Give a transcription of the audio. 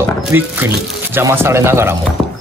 ウィックに邪魔されながらも。